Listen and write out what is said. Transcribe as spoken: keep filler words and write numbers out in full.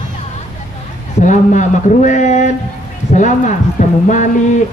Salama' makaruen, salama' sitammu mali'.